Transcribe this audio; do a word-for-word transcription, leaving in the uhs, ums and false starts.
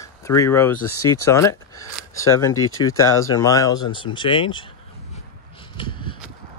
Three rows of seats on it, seventy-two thousand miles and some change.